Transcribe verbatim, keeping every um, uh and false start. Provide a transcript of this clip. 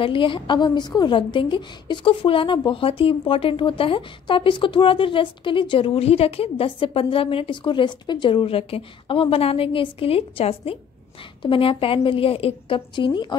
कर लिया है। अब हम इसको रख देंगे। इसको फुलाना बहुत ही इंपॉर्टेंट होता है, तो आप इसको थोड़ा देर रेस्ट के लिए ज़रूर ही रखें, दस से पंद्रह मिनट इसको रेस्ट पे ज़रूर रखें। अब हम बना लेंगे इसके लिए एक चाशनी। तो मैंने यहाँ पैन में लिया है एक कप चीनी और।